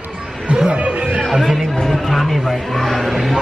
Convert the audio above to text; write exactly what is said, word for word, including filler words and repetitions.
I'm feeling really clammy right now.